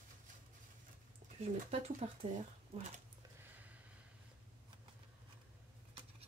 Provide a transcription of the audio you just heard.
Que je mette pas tout par terre. Voilà.